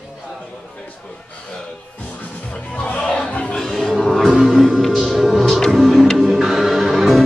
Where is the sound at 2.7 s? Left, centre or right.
Left.